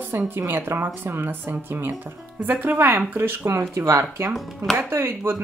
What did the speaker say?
Сантиметра, максимум на сантиметр. Закрываем крышку мультиварки. Готовить буду.